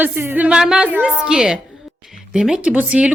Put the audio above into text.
Siz izin vermezdiniz ki. Demek ki bu sihirli